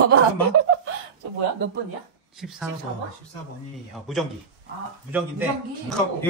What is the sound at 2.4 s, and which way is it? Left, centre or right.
Speech, centre.